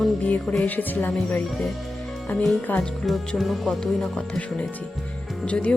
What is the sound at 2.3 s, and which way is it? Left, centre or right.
Music, left.